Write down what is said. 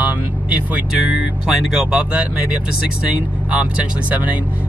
If we do plan to go above that, maybe up to 16, potentially 17.